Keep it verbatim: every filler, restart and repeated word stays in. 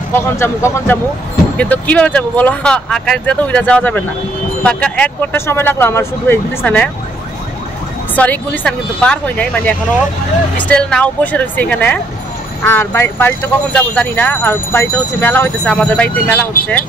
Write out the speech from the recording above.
কখন যাবো কখন যাবো, কিন্তু কিভাবে যাবো বলো, আকাশ দিয়ে তো উইরা যাওয়া যাবে না। পাক্কা এক ঘন্টা সময় লাগলো আমার শুধু এই গুলিস্তানে, সরি গুলিস্তান কিন্তু পার হই নাই, মানে এখনো স্টিল now বসে রয়েছে এখানে। আর বাড়িতে কখন যাবো জানি না। আর বাড়িতে হচ্ছে মেলা হইতেছে, আমাদের বাড়িতে মেলা হচ্ছে।